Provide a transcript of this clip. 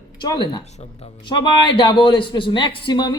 চলে না। সব ডাবল। সবাই ডাবল এসপ্রেসো ম্যাক্সিমামই।